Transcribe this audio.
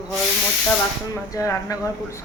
ঘর মোছা, বাসন মাজা, রান্নাঘর।